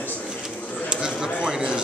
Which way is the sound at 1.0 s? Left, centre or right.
Centre.